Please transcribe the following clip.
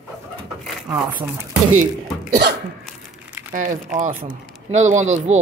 Awesome. That is awesome. Another one of those little